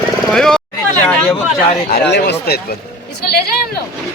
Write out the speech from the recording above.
अरे, लय मस्त आहेत पण. इसको ले जाए हम लोग.